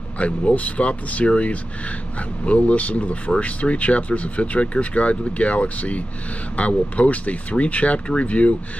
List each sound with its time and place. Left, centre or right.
0.2 s speech: left